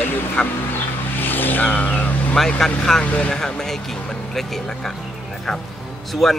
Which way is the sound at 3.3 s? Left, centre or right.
Centre.